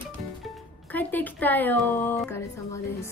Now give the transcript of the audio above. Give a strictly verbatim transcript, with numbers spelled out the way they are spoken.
帰ってきたよ。お疲れ様でし